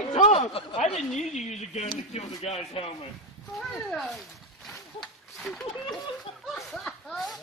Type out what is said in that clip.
Tough. I didn't need to use a gun to kill the guy's helmet.